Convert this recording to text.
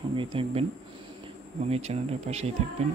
সঙ্গেই থাকবেন এবং এই চ্যানেলের পাশেই থাকবেন।